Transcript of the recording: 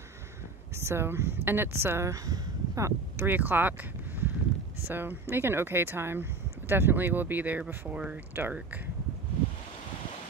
So, and it's about 3 o'clock, so making okay time. Definitely will be there before dark.